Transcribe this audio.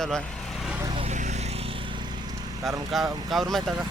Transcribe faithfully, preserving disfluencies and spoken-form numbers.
चालू आहे. कारण का का बरं माहिती आहे का?